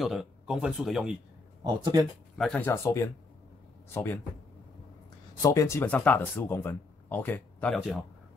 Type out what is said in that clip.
的公分数的用意哦。这边来看一下收边，收边基本上大的15公分，OK，大家了解哈。